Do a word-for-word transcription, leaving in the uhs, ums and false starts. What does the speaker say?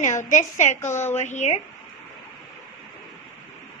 Now this circle over here.